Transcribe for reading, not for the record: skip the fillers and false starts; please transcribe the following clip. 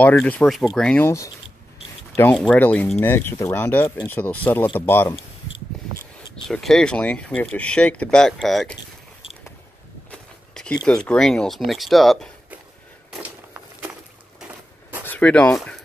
Water dispersible granules don't readily mix with the Roundup, and so they'll settle at the bottom. So occasionally we have to shake the backpack to keep those granules mixed up so we don't